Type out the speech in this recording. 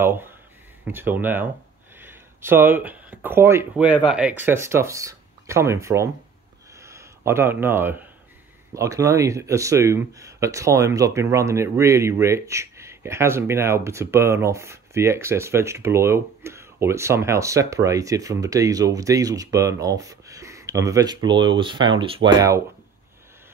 Until now. So quite where that excess stuff's coming from, I don't know. I can only assume at times I've been running it really rich. It hasn't been able to burn off the excess vegetable oil, or it's somehow separated from the diesel. The diesel's burnt off and the vegetable oil has found its way out.